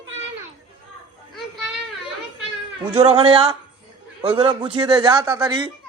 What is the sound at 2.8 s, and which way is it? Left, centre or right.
A man's voice, centre.